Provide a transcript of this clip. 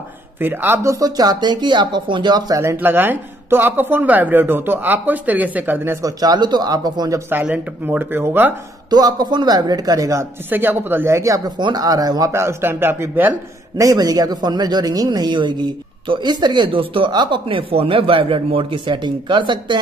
फिर आप दोस्तों चाहते हैं कि आपका फोन जब आप साइलेंट लगाएं तो आपका फोन वाइब्रेट हो, तो आपको इस तरीके से कर देना इसको चालू, तो आपका फोन जब साइलेंट मोड पे होगा तो आपका फोन वाइब्रेट करेगा, जिससे कि आपको पता चल जाएगा कि आपका फोन आ रहा है। वहां पे उस टाइम पे आपकी बेल नहीं बजेगी, आपके फोन में जो रिंगिंग नहीं होगी। तो इस तरीके से दोस्तों आप अपने फोन में वाइब्रेट मोड की सेटिंग कर सकते हैं।